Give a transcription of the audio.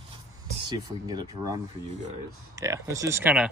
See if we can get it to run for you guys. Yeah, this is kind of.